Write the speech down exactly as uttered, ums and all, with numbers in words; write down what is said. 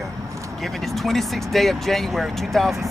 Given this twenty-sixth day of January two thousand.